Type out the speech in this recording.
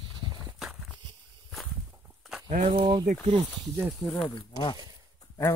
Evo ovde kruški, gde su rodovi, a? Evo.